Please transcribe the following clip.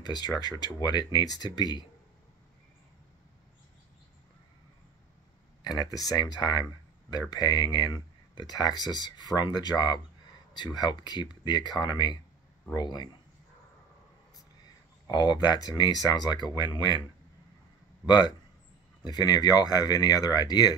Infrastructure to what it needs to be. And at the same time, they're paying in the taxes from the job to help keep the economy rolling. All of that to me sounds like a win-win. But if any of y'all have any other ideas,